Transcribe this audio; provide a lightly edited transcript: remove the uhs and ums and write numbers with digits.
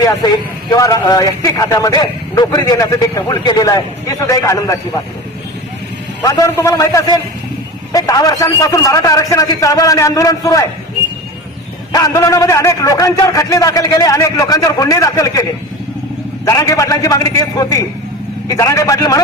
असेल किंवा ST खात्यामध्ये नोकरी देण्याचं ते कबूल केलेलं आहे. ही सुद्धा एक आनंदाची बातमी. बांधवांनो, तुम्हाला माहित असेल, एक 10 वर्षांपासून मराठा आरक्षणाची चळवळ आणि आंदोलन सुरू आहे. त्या आंदोलनामध्ये अनेक लोकांच्यावर खटले दाखल केले, अनेक लोकांच्यावर गुन्हे दाखल केले. जरांगे पाटलांची मागणी तेच होती की जरांगे पाटील म्हणत.